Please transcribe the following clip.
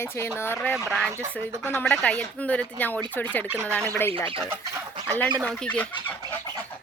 ചെയ്യും. നിറയെ ബ്രാഞ്ചസ്. ഇതിപ്പോൾ നമ്മുടെ കയ്യെത്തും ദൂരത്ത് ഞാൻ ഓടിച്ചോടിച്ചെടുക്കുന്നതാണ് ഇവിടെ ഇല്ലാത്തത്. അല്ലാണ്ട് നോക്കിക്കേ.